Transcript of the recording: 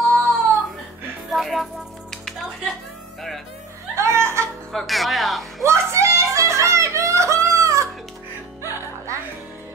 当然，当然，当然，快夸呀！我谢谢帅哥。好啦。